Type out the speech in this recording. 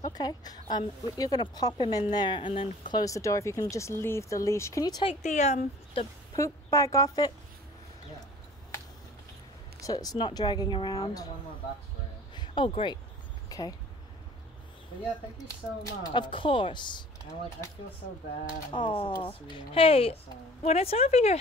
Okay. You're going to pop him in there and then close the door. If you can just leave the leash. Can you take the poop bag off it? Yeah. So it's not dragging around. I got one more box for you. Oh, great. Okay. But yeah, thank you so much. Of course. And like, I feel so bad. I know he's such a Oh. sweetie. I'm gonna Hey, miss him. when it's over your